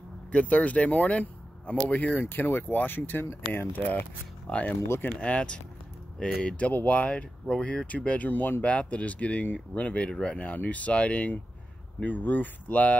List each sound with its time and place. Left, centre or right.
0.3 s speech: left
4.5 s speech: left
6.7 s speech: left
7.0 s speech: left
8.3 s speech: left